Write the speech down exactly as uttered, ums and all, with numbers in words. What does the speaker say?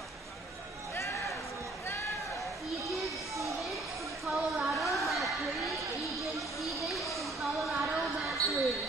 Adrian Stevens from Colorado, mat three. Adrian Stevens from Colorado, mat three.